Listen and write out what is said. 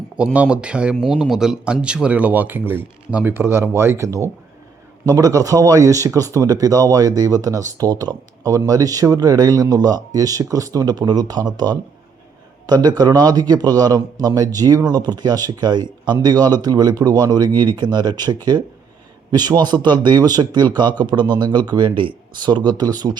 ഒന്നാം അധ്യായം 3 മുതൽ 5 വരെയുള്ള വാക്യങ്ങളിൽ നാം ഇപ്രകാരം വായിക്കുന്നു. നമ്മുടെ കർത്താവായ യേശുക്രിസ്തുവിന്റെ പിതാവായ ദൈവത്തിന് സ്തോത്രം. അവൻ മരിച്ചവരുടെ ഇടയിൽ നിന്നുള്ള യേശുക്രിസ്തുവിന്റെ പുനരുത്ഥാനത്താൽ തന്റെ കരുണാധിക്യപ്രകാരം നമ്മെ ജീവനുള്ള പ്രത്യാശയ്ക്കായി അന്ത്യകാലത്തിൽ വെളിപ്പെടുവാൻ ഒരുങ്ങിയിരിക്കുന്ന രക്ഷയ്ക്ക് വിശ്വാസത്താൽ ദൈവശക്തിയിൽ കാക്കപ്പെടുന്ന നിങ്ങൾക്ക് വേണ്ടി സ്വർഗത്തിൽ.